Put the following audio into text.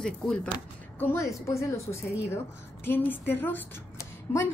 De culpa, cómo después de lo sucedido tiene este rostro. Bueno.